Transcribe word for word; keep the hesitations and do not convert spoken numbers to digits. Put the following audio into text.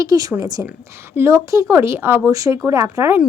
ঠিকই শুনেছেন, লক্ষ্মী কড়ি অবশ্যই করে আপনারা।